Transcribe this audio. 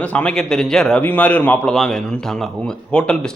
சமைக்க தெரிஞ்ச ரவி மாதிரி ஒரு மாப்பிள்ளை தான் வேணும்ட்டாங்க அவங்க. ஹோட்டல்.